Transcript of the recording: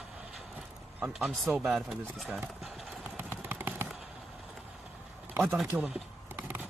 I'm so bad if I lose this guy. Oh, I thought I killed him.